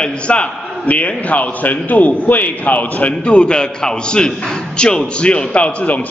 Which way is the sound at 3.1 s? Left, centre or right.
Left.